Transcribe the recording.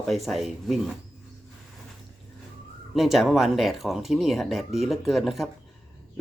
ไปใส่วิ่ง เนื่องจากเมื่อวานแดดของที่นี่ฮะแดดดีเหลือเกินนะครับ